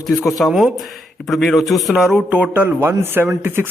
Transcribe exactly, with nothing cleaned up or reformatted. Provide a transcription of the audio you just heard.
తీసుకొస్తాము. ఇప్పుడు మీరు చూస్తున్నారు, total one seventy six.